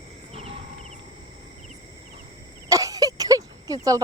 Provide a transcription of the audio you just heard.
சொல்ற.